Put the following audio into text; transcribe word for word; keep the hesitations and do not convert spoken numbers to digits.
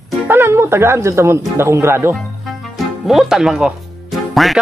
Tanan mo tagaan jud mo dakong grado. Butan man ko.